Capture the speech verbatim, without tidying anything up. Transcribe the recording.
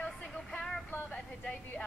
Single Power of Love and her debut.